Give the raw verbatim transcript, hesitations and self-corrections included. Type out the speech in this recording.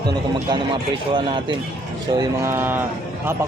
Ito kung magkano mga presyohan natin. So yung mga Ah,